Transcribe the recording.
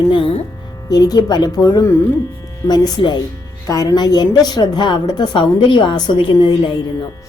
എന്ന് എനിക്ക് പലപ്പോഴും മനസ്സിലായി. കാരണം എന്റെ ശ്രദ്ധ അവിടുത്തെ സൗന്ദര്യം ആസ്വദിക്കുന്നതിലായിരുന്നു.